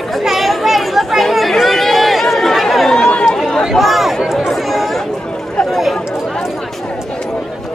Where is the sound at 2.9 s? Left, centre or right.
Centre.